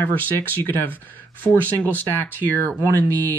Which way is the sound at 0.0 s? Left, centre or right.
Left.